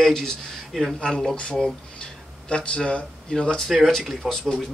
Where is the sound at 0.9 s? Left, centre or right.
Centre.